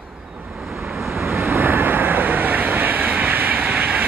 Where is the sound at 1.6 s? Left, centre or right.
Right.